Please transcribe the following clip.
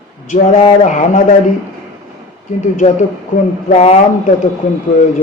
জরার হানাদারি, কিন্তু যতক্ষণ প্রাণ ততক্ষণ প্রয়োজন।